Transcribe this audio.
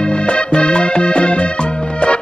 (no speech)